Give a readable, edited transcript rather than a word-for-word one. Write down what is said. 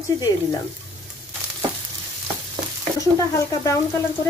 দিয়ে দিলাম। রসুনটা হালকা ব্রাউন কালার করে।